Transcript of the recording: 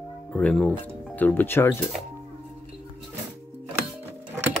Remove turbocharger.